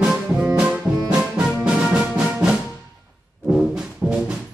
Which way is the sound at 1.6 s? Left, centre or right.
Centre.